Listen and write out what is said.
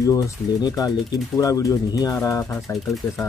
Video लेने का, लेकिन पूरा वीडियो नहीं आ रहा था साइकिल के साथ।